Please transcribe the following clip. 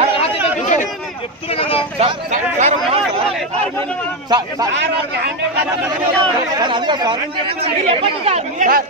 Sir.